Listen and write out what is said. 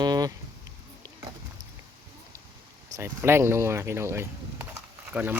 ใส่แป้งนัวพี่น้องเอ้ย ก็น้ำ